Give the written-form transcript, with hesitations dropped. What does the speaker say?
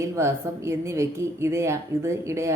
ജയിൽവാസം എന്നിവയ്ക്ക് ഇത്.